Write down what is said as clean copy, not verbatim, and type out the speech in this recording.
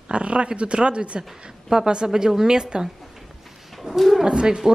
А Рафик тут радуется. Папа освободил место от своих.